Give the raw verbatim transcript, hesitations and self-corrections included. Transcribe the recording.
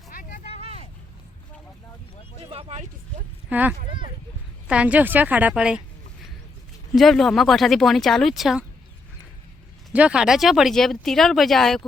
હા, તાન જો છે ખાડા પડે. જો પેલું હમણાં કોઠાથી પાણી ચાલુ જ છે. જો ખાડા છે પડી જાય, તિરાડ પડી જાય.